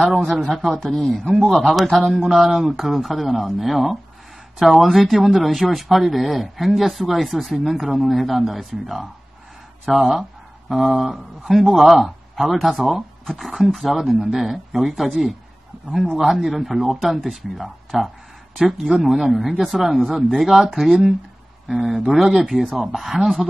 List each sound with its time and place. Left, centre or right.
0.6 s speech: centre
2.1 s speech: centre
2.4 s speech: centre